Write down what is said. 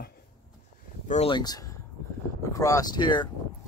Burlings across here.